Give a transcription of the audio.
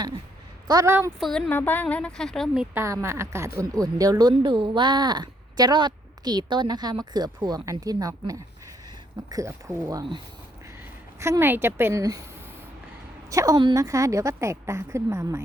ก็เริ่มฟื้นมาบ้างแล้วนะคะ เริ่มมีตามาอากาศอุ่นๆ เดี๋ยวลุ้นดูว่าจะรอดกี่ต้นนะคะมะเขือพวงอันที่น็อกเนี่ย มะเขือพวง ข้างในจะเป็น ชะอมนะคะ เดี๋ยวก็แตกตาขึ้นมาใหม่